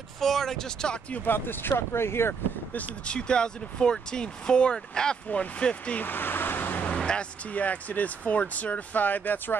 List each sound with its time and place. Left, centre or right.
0.2 s speech: centre
1.1 s speech: left
3.1 s speech: centre
5.9 s waves: left
7.0 s a sound: centre
7.5 s speech: left